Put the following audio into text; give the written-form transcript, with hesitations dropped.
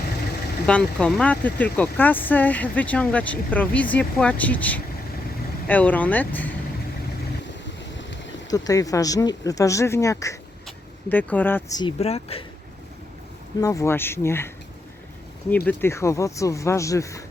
Bankomaty, tylko kasę wyciągać i prowizję płacić. Euronet. Tutaj warzywniak, dekoracji brak. No właśnie, niby tych owoców, warzyw.